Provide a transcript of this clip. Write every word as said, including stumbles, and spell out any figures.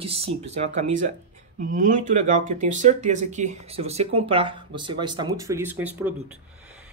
Simples, é uma camisa muito legal que eu tenho certeza que se você comprar, você vai estar muito feliz com esse produto.